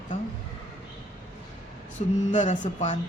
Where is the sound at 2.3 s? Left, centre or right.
Left.